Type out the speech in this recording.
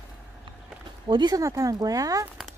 어디서 나타난 거야?